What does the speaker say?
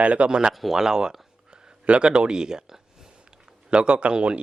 แล้วก็มาหนักหัวเราอะ แล้วก็โดนอีกอะ แล้วก็กังวล